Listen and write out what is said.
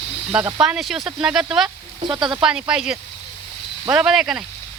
बघा, पाण्याशिवाय सत गत्व, स्वतःचं पाणी पाहिजे, बरोबर आहे का नाही?